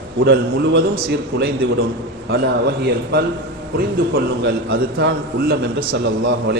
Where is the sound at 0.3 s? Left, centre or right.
Right.